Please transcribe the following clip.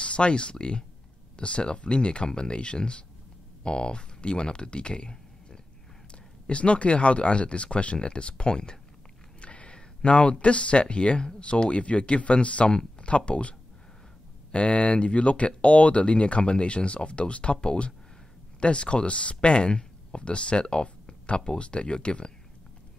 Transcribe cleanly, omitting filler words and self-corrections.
Precisely the set of linear combinations of d1 up to dk. It's not clear how to answer this question at this point. Now this set here, so if you're given some tuples, and if you look at all the linear combinations of those tuples, that's called the span of the set of tuples that you're given.